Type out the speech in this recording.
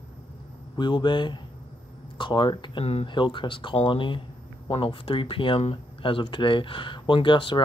Wheelbay, Clark, and Hillcrest Colony, 1:03 p.m. as of today. Wind gusts around.